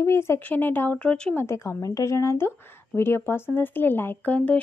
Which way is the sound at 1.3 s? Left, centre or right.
Left.